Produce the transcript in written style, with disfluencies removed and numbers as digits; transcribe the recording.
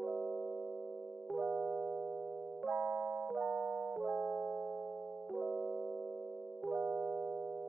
(no speech)